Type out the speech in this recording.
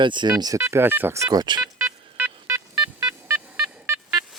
75, так скоче.